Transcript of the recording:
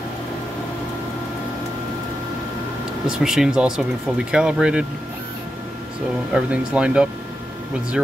This machine's also been fully calibrated, so everything's lined up with 0